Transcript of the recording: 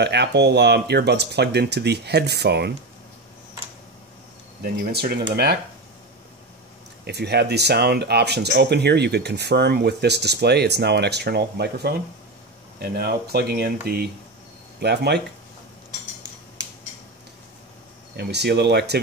Apple earbuds plugged into the headphone. Then you insert into the Mac. If you had the sound options open here, you could confirm with this display. It's now an external microphone. And now plugging in the lav mic. And we see a little activity.